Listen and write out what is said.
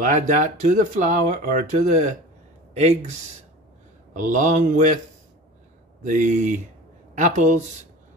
Add that to the flour or to the eggs along with the apples.